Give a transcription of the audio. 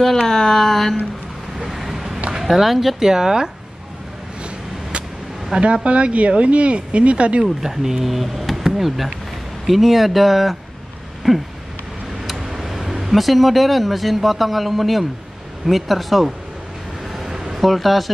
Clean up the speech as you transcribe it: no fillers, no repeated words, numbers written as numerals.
Jualan. Kita lanjut ya. Ada apa lagi ya? Oh, ini tadi udah nih. Ini udah. Ini ada mesin modern, mesin potong aluminium, miter saw. Voltase.